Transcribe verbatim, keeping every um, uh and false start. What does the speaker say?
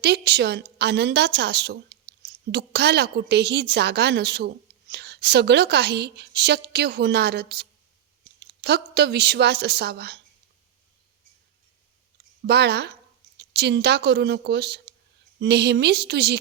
प्रत्येक क्षण आनंदाचा असो, दुःखाला कुठेही जागा नसो. सगळं काही शक्य होणारच, फक्त विश्वास असावा. बाळा, चिंता करू नकोस. नेहमीच तुझी.